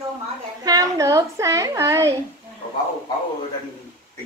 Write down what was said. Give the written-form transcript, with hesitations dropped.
Không được, sáng rồi. Bảo.